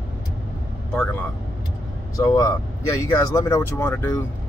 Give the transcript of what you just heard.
Parking lot. So, yeah, you guys let me know what you want to do.